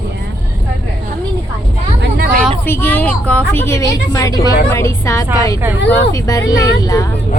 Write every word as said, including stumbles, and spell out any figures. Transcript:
ಕಾಫಿಗೆ ಕಾಫಿಗೆ ವೇಟ್ ಮಾಡಿ ವೇಟ್ ಮಾಡಿ ಸಾಕಾಯ್ತು, ಕಾಫಿ ಬರಲೇ ಇಲ್ಲ.